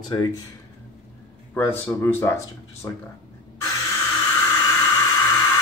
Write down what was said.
Take breaths of boost oxygen, just like that.